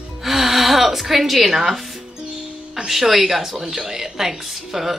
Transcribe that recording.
It was cringy enough. I'm sure you guys will enjoy it. Thanks for